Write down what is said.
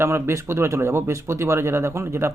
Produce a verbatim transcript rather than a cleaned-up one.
আমরা বৃহস্পতিবার চলে যাব। বৃহস্পতিবারে যেটা দেখুন, যেটা।